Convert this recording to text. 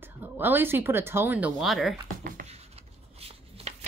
Well, at least we put a toe in the water.